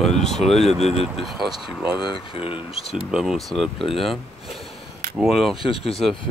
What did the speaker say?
Du soleil, il y a des phrases qui vont avec, du style Vamos a la playa. Bon alors, qu'est-ce que ça fait?